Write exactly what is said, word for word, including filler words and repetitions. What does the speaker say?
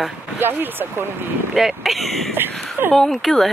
Jeg hilser kun lige. Ja. Hun gider.